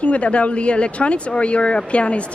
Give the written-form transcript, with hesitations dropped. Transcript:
With Adalia Electronics or you're a pianist?